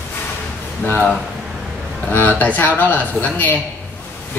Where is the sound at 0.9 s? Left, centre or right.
Left.